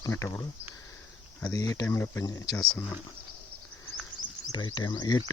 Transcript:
చేసుకునేటప్పుడు అది ఏ టైంలో పని చేస్తున్నాం, డ్రై టైం ఏ.